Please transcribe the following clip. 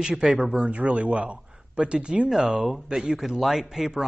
Tissue paper burns really well, but did you know that you could light paper